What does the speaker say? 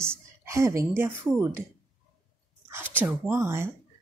Having their food. After a while,